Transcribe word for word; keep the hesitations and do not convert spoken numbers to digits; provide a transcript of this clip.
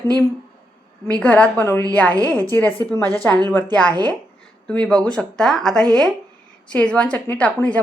चटणी मी घरात बनवलेली आहे. ह्याची रेसिपी माझ्या चॅनलवरती आहे, तुम्ही बघू शकता. आता हे शेजवान चटणी टाकून ह्याच्या.